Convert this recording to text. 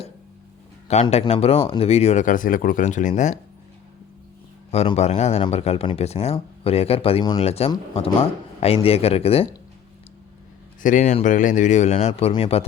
Contact நம்பரும் இந்த வீடியோட கடைசியில் கொடுக்குறேன்னு சொல்லியிருந்தேன். வரும் பாருங்கள், அந்த நம்பருக்கு கால் பண்ணி பேசுங்க. ஒரு ஏக்கர் 13 லட்சம், மொத்தமாக 5 ஏக்கர் இருக்குது. சரி நண்பர்களே, இந்த வீடியோ இல்லைன்னா பொறுமையாக பார்த்து.